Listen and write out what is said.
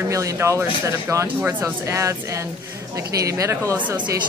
Million that have gone towards those ads, and the Canadian Medical Association.